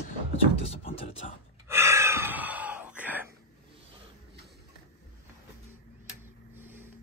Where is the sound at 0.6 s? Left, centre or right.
Centre.